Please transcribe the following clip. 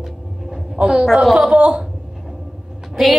Oh, purple. Purple. Pink.